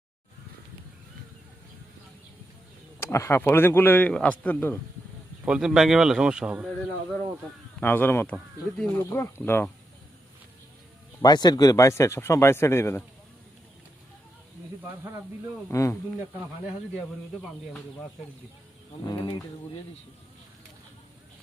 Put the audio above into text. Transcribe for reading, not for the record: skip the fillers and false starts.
হ্যাঁ, পলিথিন খুলে আসতে ধরো, পলিথিন ব্যাঙে ফেলে সমস্যা হবে। নাজরের মতো। দাও, বাইশ সাইড করে, বাইশ সাইড, সবসময় বাইশ সাইডে দিবে না। বেশি বার খারাপ দিলেও দুনিয়া কানা ফানে হাজি দিয়া পড়বে, তো পান দিয়া পড়বে, বাস সাইড দিয়ে। ঘুরিয়ে দিছি।